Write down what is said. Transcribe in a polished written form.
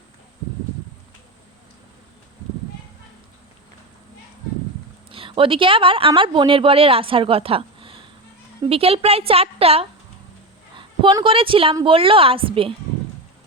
ওদিকে আবার আমার বোনের বরের আসার কথা। বিকেল প্রায় 4টা ফোন করেছিলাম, বলল আসবে।